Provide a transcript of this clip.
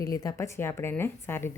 લીધા પછી આપણે એને સારી